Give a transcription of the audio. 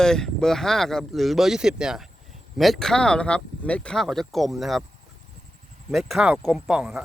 เบอร์5กับหรือเบอร์20เนี่ย เม็ดข้าวนะครับ เม็ดข้าวเขาจะกลมนะครับ เม็ดข้าวกลมป่องครับ